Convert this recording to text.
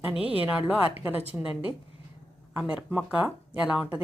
అని ఈనాడులో ఆర్టికల్ వచ్చిందండి. ఆ మిరప మొక్క ఎలా ఉంటుంది?